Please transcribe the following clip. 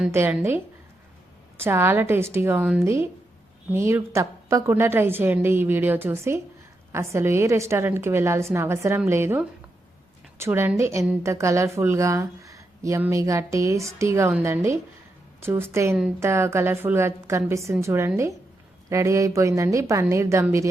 అంతే అండి, చాలా టేస్టీగా ఉంది. మీరు తప్పకుండా ట్రై చేయండి ఈ వీడియో చూసి. అసలు ఏ రెస్టారెంట్కి వెళ్ళాల్సిన అవసరం లేదు. చూడండి ఎంత కలర్ఫుల్గా, యమ్మీగా, టేస్టీగా ఉందండి. చూస్తే ఎంత కలర్ఫుల్గా కనిపిస్తుంది చూడండి. రెడీ అయిపోయిందండి పన్నీర్ దమ్ బిర్యానీ.